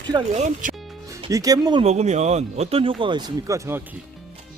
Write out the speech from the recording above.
피랑이 엄청. 이 깻묵을 먹으면 어떤 효과가 있습니까? 정확히.